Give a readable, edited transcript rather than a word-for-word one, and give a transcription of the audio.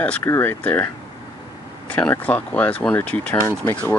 That screw right there, counterclockwise 1 or 2 turns makes it work.